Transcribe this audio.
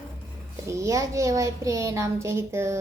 तर या जेवाय फ्रेंड आमच्या इथं.